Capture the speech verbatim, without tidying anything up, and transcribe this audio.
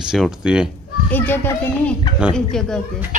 से उठती है? इस जगह से नहीं, हाँ। इस जगह से।